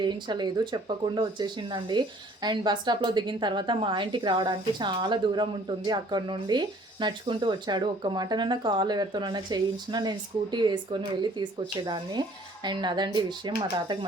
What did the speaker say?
చేయించలేదు, చెప్పకుండా వచ్చేసిందండి. And bus స్టాప్లో దిగిన తర్వాత మా ఇంటికి రావడానికి చాలా దూరం ఉంటుంది. అక్కడ నుండి నడుచుకుంటూ వచ్చాడు. ఒక్క మాటనన్నా కాల్ ఎవరితోనన్నా చేయించినా నేను స్కూటీ వేసుకొని వెళ్ళి తీసుకొచ్చేదాన్ని. అండ్ అదండి విషయం. మా తాతకు.